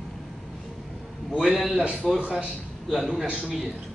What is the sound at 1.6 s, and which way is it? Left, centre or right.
Speech, centre.